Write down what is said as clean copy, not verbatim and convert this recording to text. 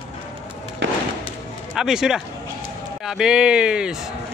Habis sudah. Habis.